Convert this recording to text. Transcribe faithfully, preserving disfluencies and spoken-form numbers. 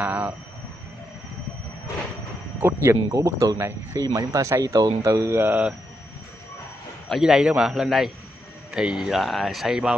Cốt dừng của bức tường này. Khi mà chúng ta xây tường từ ở dưới đây đó mà lên đây thì là xây bao.